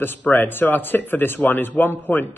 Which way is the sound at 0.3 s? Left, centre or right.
Left.